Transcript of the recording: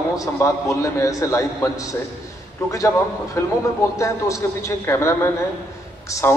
हूँ संवाद बोलने में ऐसे लाइव मंच से, क्योंकि जब हम फिल्मों में बोलते हैं तो उसके पीछे कैमरामैन है, साउंड।